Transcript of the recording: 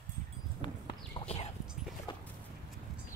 Go get him.